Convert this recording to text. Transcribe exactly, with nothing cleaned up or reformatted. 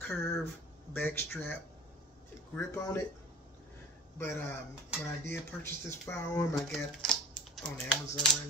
Curved backstrap grip on it. But um, when I did purchase this firearm, I got on Amazon.